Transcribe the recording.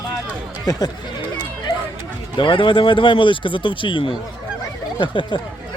Давай, давай, давай, давай, малышка, затовчи йому.